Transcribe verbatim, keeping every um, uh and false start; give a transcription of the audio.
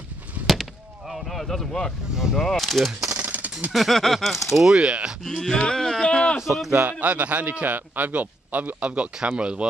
Oh no, it doesn't work. Oh no. Yeah. Oh yeah. Yeah. Fuck that. I have a handicap. I've got, I've, I've got camera as well.